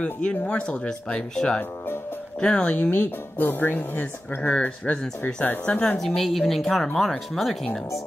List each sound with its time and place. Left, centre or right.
0.0 s speech: centre
2.9 s speech: left
4.5 s speech: centre
5.9 s speech: centre